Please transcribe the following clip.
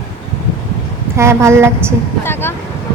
হ্যাঁ, ভালো লাগছে। টাকা।